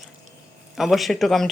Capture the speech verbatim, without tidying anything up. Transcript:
অবশ্যই একটু কমেন্ট।